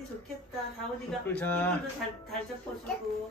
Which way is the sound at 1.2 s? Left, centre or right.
Centre.